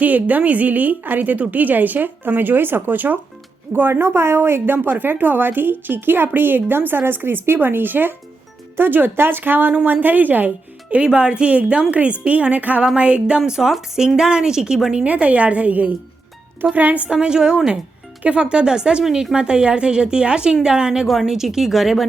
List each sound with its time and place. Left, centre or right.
0.0 s a woman's voice: right
10.8 s a woman's voice: centre
15.0 s a woman's voice: right
17.1 s a woman's voice: centre